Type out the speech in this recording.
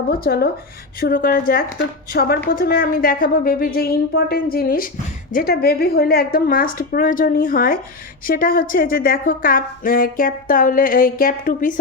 চলো শুরু করা যাক। তো সবার প্রথমে আমি দেখাবো বেবির যে ইম্পর্টেন্ট জিনিস, যেটা বেবি হইলে একদম মাস্ট প্রয়োজনই হয়, সেটা হচ্ছে যে দেখো ক্যাপ, তাহলে এই ক্যাপ টুপি।